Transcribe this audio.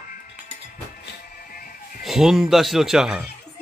本だしのチャーハン。